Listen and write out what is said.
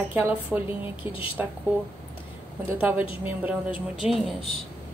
Aquela folhinha que destacou quando eu tava desmembrando as mudinhas.